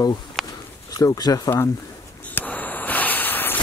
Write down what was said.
Stook eens even aan.